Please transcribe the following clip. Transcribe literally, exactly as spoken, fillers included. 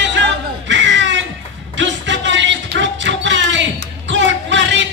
Bang! Dusta is brought to by Court Marine.